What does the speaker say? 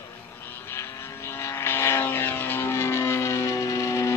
(no speech)